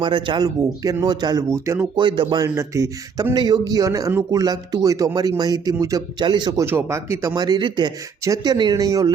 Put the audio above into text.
તમારે ચાલવું કે ન ચાલવું તેનું કોઈ દબાણ નથી. તમને યોગ્ય અને અનુકૂળ લાગતું હોય તો અમારી માહિતી મુજબ ચાલી શકો છો. બાકી તમારી રીતે જે તે નિર્ણયો.